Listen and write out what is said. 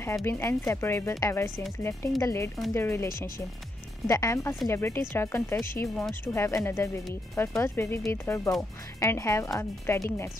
Have been inseparable ever since, lifting the lid on their relationship. The I'm a Celebrity star confessed she wants to have another baby, her first baby with her beau, and have a wedding next.